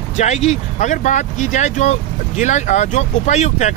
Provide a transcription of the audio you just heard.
जाएगी। अगर बात की जाए जो जिला जो उपायुक्त है।